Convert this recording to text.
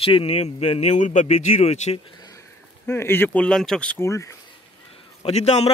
নেউল বা বেজি রয়েছে। হ্যাঁ, এই যে কল্যাণচক স্কুল। অজিতদা, আমরা